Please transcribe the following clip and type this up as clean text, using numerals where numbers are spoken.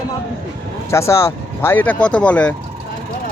চাচা ভাই, এটা কত বলে?